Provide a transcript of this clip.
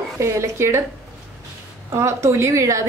ഏലക്കയുടെ ആ തൊലി വീഴാതെ.